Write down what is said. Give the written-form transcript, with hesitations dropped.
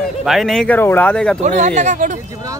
भाई नहीं करो, उड़ा देगा तुम्हें।